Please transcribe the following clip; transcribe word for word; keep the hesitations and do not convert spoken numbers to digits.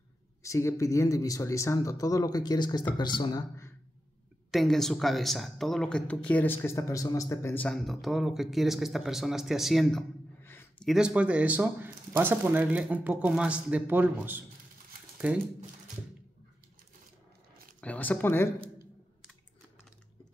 Sigue pidiendo y visualizando todo lo que quieres que esta persona tenga en su cabeza, todo lo que tú quieres que esta persona esté pensando, todo lo que quieres que esta persona esté haciendo. Y después de eso vas a ponerle un poco más de polvos, ¿ok? Le vas a poner.